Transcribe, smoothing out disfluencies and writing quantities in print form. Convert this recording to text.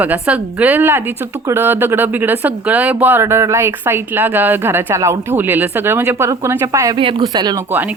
बघा, सगळे लादीचं तुकडं, दगडं बिगडं सगळं बॉर्डरला एक साईडला घराच्या लावून ठेवलेलं सगळं, म्हणजे परत कोणाच्या पायाबियात घुसायला नको. आणि